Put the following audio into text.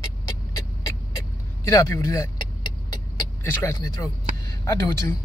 You know how people do that? They scratching their throat. I do it too.